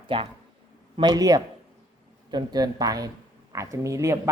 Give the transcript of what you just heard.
จะ ไม่เรียบ จนเกินไป อาจจะมีเรียบ